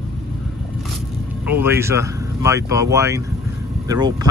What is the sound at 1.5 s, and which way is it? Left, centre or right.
Speech, centre.